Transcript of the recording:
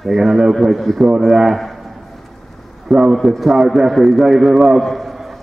They're going a little close to the corner there. Dramatist Tara Jeffries over the log.